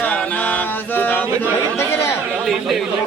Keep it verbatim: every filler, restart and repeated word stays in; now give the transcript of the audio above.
ಇಲ್ಲಿ.